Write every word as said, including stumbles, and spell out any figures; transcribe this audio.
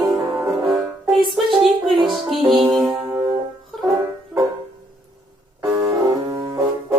І смачні горішки їв.